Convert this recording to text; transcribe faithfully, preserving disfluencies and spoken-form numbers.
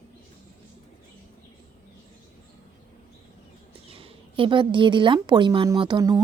এবার দিয়ে দিলাম পরিমাণ মতো নুন।